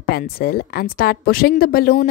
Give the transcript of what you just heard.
Pencil and start pushing the balloon.